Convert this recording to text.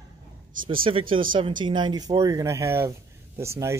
Specific to the 1794, you're going to have this nice